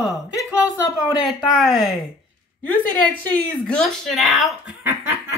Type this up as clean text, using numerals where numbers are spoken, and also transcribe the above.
Get close up on that thing. You see that cheese gushing out?